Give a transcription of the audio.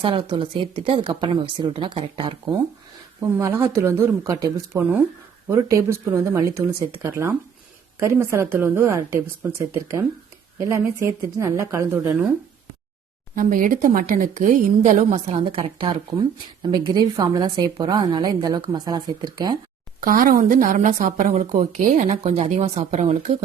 மசாலா தூளை சேர்த்துட்டு அதுக்கப்புறம் நம்ம விசில் விட்டோம்னா கரெக்டாக இருக்கும். இப்போ மிளகாத்தூள் வந்து ஒரு 3/4 டேபிள் ஸ்பூனும் 1 டேபிள் ஸ்பூன் வந்து மல்லித்தூளும் சேர்த்துக்கலாம். கறி மசாலா தூள் வந்து ஒரு 1/2 டேபிள் ஸ்பூன் சேர்த்துருக்கேன். எல்லாமே சேர்த்துட்டு நல்லா கலந்து விடணும். நம்ம எடுத்த மட்டனுக்கு இந்த அளவு மசாலா வந்து கரெக்டாக இருக்கும். நம்ம கிரேவி ஃபார்மில் தான் செய்ய போகிறோம். அதனால இந்த அளவுக்கு மசாலா சேர்த்துருக்கேன். காரம் வந்து நார்மலாக சாப்பிட்றவங்களுக்கு ஓகே, ஆனால் கொஞ்சம் அதிகமாக சாப்பிட்றவங்களுக்கு.